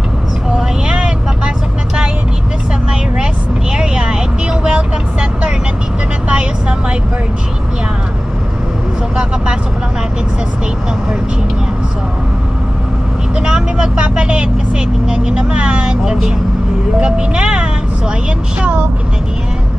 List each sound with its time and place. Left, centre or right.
0.8 s vehicle: right
3.7 s vehicle: right
13.4 s vehicle: right
17.0 s vehicle: right